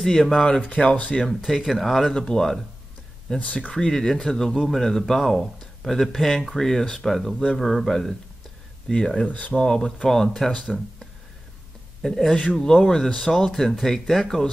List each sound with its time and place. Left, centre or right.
0.0 s speech: centre
0.7 s speech: left
1.2 s a man's voice: centre
3.3 s speech: left
3.7 s a man's voice: centre
8.9 s speech: centre
12.0 s speech: centre